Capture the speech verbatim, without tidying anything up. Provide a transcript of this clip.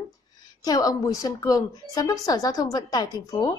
Theo ông Bùi Xuân Cường, Giám đốc Sở Giao thông Vận tải thành phố,